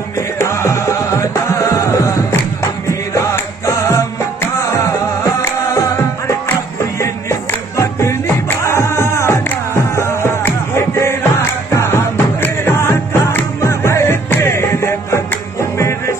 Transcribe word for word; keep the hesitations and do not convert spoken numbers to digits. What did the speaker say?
में आना मेरा काम था, अरे अब ये निस्बत निभाना तेरा काम, तेरा काम है तेरे कदमों मेरे।